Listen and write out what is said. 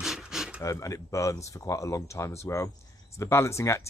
And it burns for quite a long time as well. So the balancing act